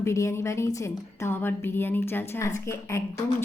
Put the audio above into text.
বিরিয়ানি বানিয়েছেন, তাও আবার বিরিয়ানির চাল ছাড়া। আজকে একদম।